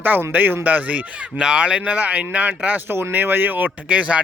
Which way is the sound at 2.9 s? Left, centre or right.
Right.